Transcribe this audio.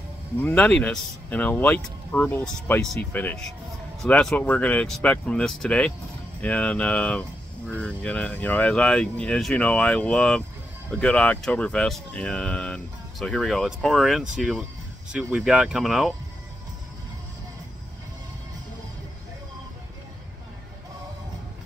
nuttiness, and a light herbal spicy finish. So that's what we're going to expect from this today. And we're going to, you know, as you know, I love a good Oktoberfest. And so here we go. Let's pour in, see what we've got coming out.